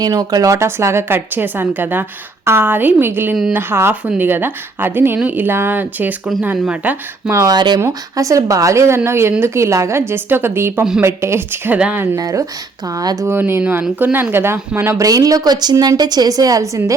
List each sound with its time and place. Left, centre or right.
0.0 s a woman's voice: right; by 6.9 s centre
7.4 s speech: right
7.8 s a woman's voice: right
12.1 s a woman's voice: right
13.2 s a woman's voice: right
14.9 s a woman's voice: right